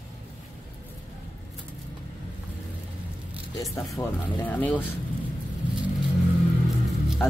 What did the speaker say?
De esta forma, miren amigos.